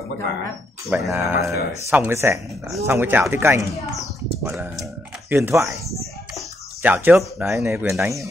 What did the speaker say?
Vậy là xong cái xẻng, xong cái chảo tiết canh gọi là huyền thoại, chảo chớp đấy, này quyền đánh.